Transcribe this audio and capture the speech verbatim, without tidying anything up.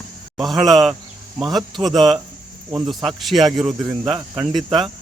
ಬಹಳ ಮಹತ್ವದ ಒಂದು ಸಾಕ್ಷಿಯಾಗಿರೋದ್ರಿಂದ ಖಂಡಿತ.